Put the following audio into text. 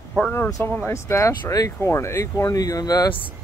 Partner with someone like Stash or Acorn. Acorn, you can invest.